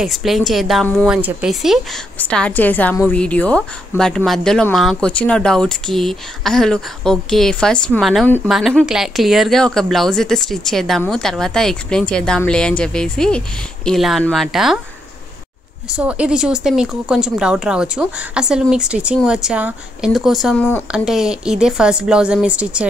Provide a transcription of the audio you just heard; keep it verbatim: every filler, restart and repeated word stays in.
Explain చేద్దాము అని చెప్పేసి స్టార్ట్ చేసాము వీడియో. బట్ మధ్యలో మాకు వచ్చిన డౌట్స్కి అసలు ఓకే ఫస్ట్ మనం మనం క్లియర్గా ఒక బ్లౌజ్ అయితే స్టిచ్ చేద్దాము, తర్వాత ఎక్స్ప్లెయిన్ చేద్దాంలే అని చెప్పేసి ఇలా అనమాట. సో ఇది చూస్తే మీకు కొంచెం డౌట్ రావచ్చు, అసలు మీకు స్టిచ్చింగ్ వచ్చా, ఎందుకోసము అంటే ఇదే ఫస్ట్ బ్లౌజ్ మీరు స్టిచ్.